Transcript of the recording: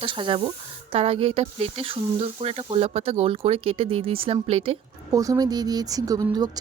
সাজাবো। তার আগে একটা প্লেটে সুন্দর করে একটা কলা পাতা গোল করে কেটে দিয়ে দিয়েছিলাম প্লেটে। প্রথমে দিয়ে দিয়েছি গোবিন্দভোগ।